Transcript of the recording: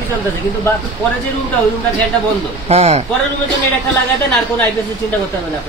চলতেছে, কিন্তু পরে যে রুমটা, ওই রুমটা ফ্যানটা বন্ধ। হ্যাঁ, পরের রুমের জন্য এটা একটা লাগাই দেন, আর কোনো আইপিএস চিন্তা করতে হবে না।